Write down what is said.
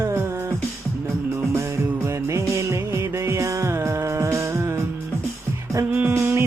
నన్ను మరువనే లేదయా. అన్ని.